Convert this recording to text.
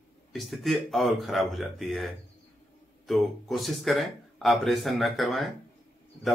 स्थिति और खराब हो जाती है। तो कोशिश करें ऑपरेशन न करवाएं।